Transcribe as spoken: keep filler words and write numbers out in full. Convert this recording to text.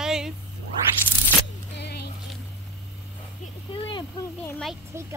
Nice. Throwing a pumpkin might take a